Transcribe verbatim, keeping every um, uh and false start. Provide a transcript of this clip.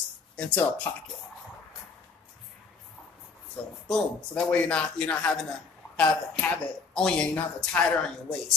into a pocket. So boom. So that way you're not you're not having to have, have it on you. You're not have to tie it around your waist.